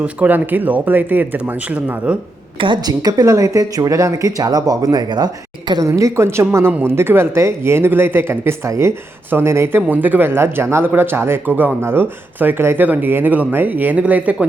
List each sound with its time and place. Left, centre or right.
0.0 s speech: right
2.8 s speech: right
6.0 s speech: right
9.9 s speech: right